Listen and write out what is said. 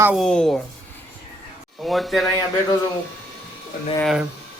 આવો. હું અત્યારે અહીંયા બેઠો છું અને.